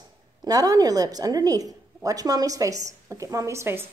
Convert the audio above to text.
Not on your lips, underneath. Watch mommy's face. Look at mommy's face.